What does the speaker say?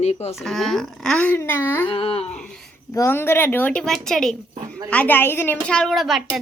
నీకోసమే. అవునా? గోంగూర రోటి పచ్చడి అది 5 నిమిషాలు కూడా పట్టదు.